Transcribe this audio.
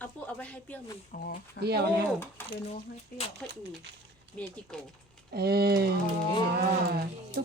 เอาปุ๊เอาไปให้เปรี้ยวมี อ๋อ เปรี้ยวแล้ว เดี๋ยวหนูให้เปรี้ยว ค่อยมีเมียจิโก เออ ทุก